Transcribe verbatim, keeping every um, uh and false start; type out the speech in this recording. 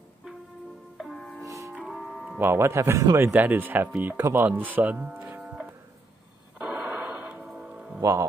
Wow, what happened? My dad is happy. Come on, son. Wow.